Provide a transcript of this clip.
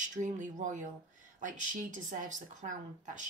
Extremely royal. Like, she deserves the crown that she